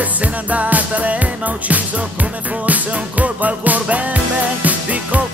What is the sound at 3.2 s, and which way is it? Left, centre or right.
Music, right.